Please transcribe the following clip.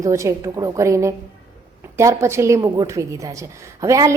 છે એક ટુકડો કરીને. ત્યાર પછી લીંબુ ગોઠવી દીધા છે. હવે આ